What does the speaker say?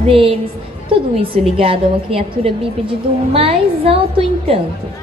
Deles, tudo isso ligado a uma criatura bípede do mais alto encanto.